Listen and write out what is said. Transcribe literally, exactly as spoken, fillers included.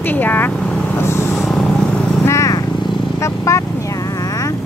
Ya. Nah, tepatnya.